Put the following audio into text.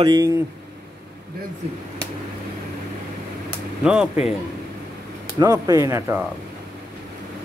Snoring. Dancing. No pain. No pain at all.